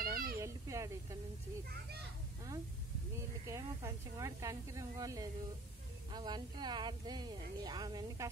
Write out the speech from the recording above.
వెళ్ళిపోయాడు ఇక్కడ నుంచి. వీళ్ళకేమో కొంచెం కూడా కనికరం కూడా లేదు. ఆ వంట ఆడితే ఆమె ఎన్ని.